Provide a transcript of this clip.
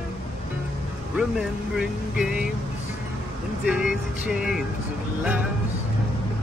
Remembering games and daisy chains of laughs.